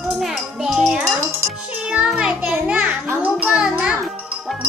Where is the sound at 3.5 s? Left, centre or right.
Centre.